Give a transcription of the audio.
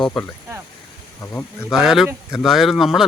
ടോപ്പല്ലേ. അപ്പം എന്തായാലും നമ്മളല്ല.